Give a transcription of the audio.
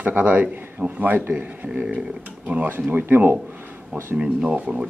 した課題を踏まえて、魚沼市においても市民のこの。